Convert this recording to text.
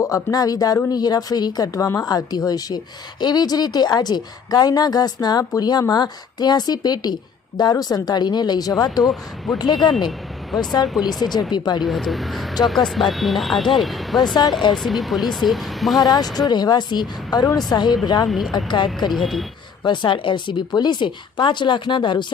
અપનાવી દારૂની હેરાફેરી કરવામાં આવતી હોય છે. એવી જ રીતે આજે ગાયના ઘાસના પુરિયામાં 83 પેટી દારૂ સંતાડીને લઈ જવાતો બુટલેગરને વલસાડ પોલીસે ઝડપી પાડ્યો હતો. ચોક્કસ બાતમીના આધારે વલસાડ એલસીબી પોલીસે મહારાષ્ટ્ર રહેવાસી અરુણ સાહેબ રાવની અટકાયત કરી હતી. વલસાડ એલસીબી પોલીસે 5 લાખના દારૂ.